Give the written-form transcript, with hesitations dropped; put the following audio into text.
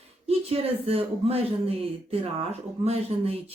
І через обмежений тираж, обмежений